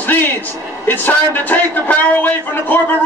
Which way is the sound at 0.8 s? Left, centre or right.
Left.